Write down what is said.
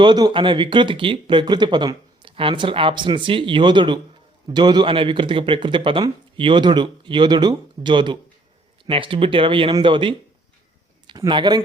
జోదు అనే వికృతికి ప్రకృతి పదం. Answer option C యోధుడు. జోదు అనే వికృతికి ప్రకృతి పదం యోధుడు. యోధుడు, జోదు. Next bit 28వది. నగరం.